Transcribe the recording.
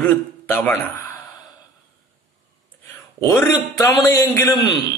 ഒരു തവണയെങ്കിലും.